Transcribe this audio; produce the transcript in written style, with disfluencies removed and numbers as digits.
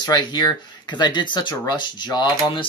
Right here, because I did such a rush job on this.